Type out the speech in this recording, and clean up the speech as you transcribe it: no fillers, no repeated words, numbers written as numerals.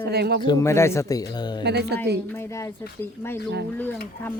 สดงว่า คือไม่ได้สติเลย ไม่ได้สติ ไม่ได้สติไม่รู้เรื่องทำ